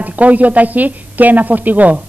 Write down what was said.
Γιοταχή και ένα φορτηγό.